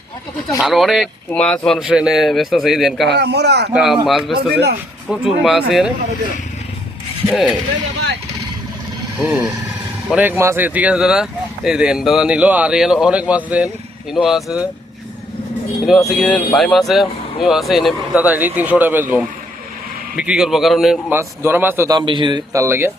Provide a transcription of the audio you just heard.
আর অনেক মাছ মানুষ এনে বেচতেছে, এই দেন কাহা মাছ বেচতেছে, প্রচুর মাছ এনে। হ্যাঁ, অনেক মাছ। ঠিক আছে দাদা, এই দেন দাদা নিল। আর এখানে অনেক মাছ দেন, ইনো আছে, ইনো আছে কি ভাই মাছ ইনো আছে। এনে দাদা এটি 300 টাকা বেচবো, বিক্রি করবো, কারণ মাছ ধরা মাছ তো দাম বেশি তার লাগে।